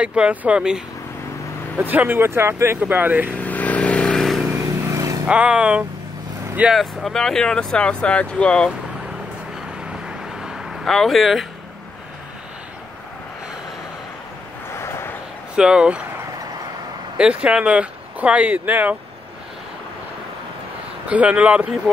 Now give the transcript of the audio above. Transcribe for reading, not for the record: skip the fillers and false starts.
Like button for me and tell me what y'all think about it. Yes, I'm out here on the south side, you all. Out here. So it's kind of quiet now because ain't a lot of people.